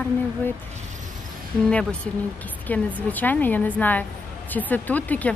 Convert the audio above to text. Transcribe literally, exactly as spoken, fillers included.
Гарний вид. Небо сьогодні якесь таке незвичайне, я не знаю, чи це тут таке.